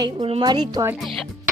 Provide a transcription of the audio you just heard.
Urmăritori.